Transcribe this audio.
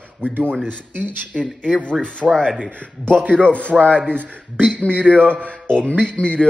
We're doing this each and every Friday. Buck It Up Fridays. Beat me there or meet me there.